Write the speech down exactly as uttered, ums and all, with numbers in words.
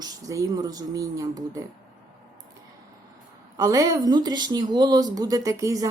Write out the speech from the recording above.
Взаєморозуміння буде. Але внутрішній голос буде такий.